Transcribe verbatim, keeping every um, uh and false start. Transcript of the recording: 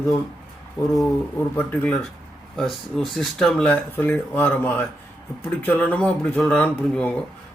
ஒரு ஒரு பர்டிகுலர் சிஸ்டமில் சொல்லி வாரமாக எப்படி சொல்லணுமோ அப்படி சொல்கிறான்னு புரிஞ்சுக்கோங்க.